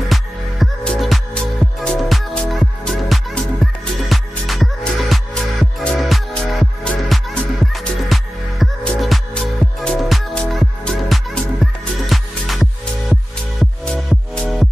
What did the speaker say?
(no speech)